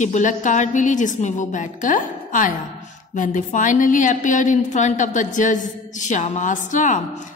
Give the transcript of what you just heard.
Bullock cart मिली जिसमें वो बैठकर आया। When they finally appeared in front of the judge Shyama's Ram.